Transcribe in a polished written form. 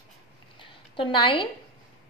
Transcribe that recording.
तो 9।